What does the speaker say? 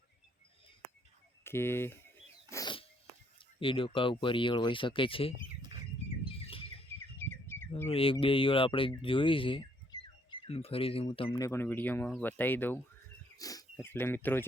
કે એ ડોકા ઉપર ઈયળ હોઈ શકે છે. એક બે ઈયળ આપણે જોઈ છે, ફરીથી હું તમને પણ વિડીયોમાં બતાવી દઉં. એટલે મિત્રો.